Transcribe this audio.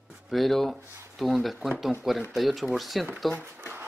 Pero tuvo un descuento de un 48%.